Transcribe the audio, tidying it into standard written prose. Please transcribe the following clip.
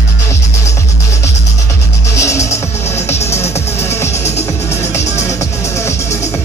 (no speech)